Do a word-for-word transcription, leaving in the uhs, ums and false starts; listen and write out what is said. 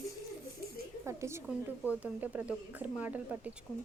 పట్టించుకుంటూ పోతుంటే ప్రతి ఒక్కరి మాటలు పట్టించుకుంటూ.